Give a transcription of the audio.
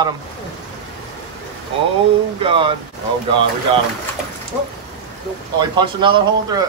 Him. Oh God. Oh God, we got him. Oh, he punched another hole through it.